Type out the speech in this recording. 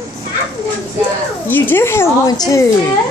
You do have one too.